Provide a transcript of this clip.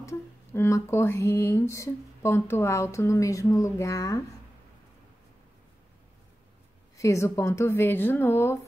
Uma corrente, ponto alto no mesmo lugar. Fiz o ponto V de novo.